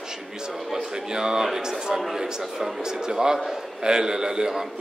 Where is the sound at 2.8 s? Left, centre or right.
Right.